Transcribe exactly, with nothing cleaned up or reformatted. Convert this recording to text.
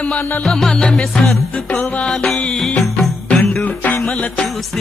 మనలో మనమే సర్దుకోవాలి. గండు చీమల చూసి.